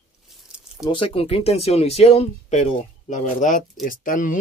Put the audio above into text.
No sé con qué intención lo hicieron, pero la verdad están